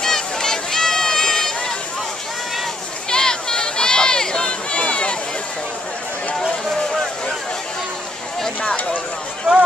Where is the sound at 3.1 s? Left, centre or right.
Centre.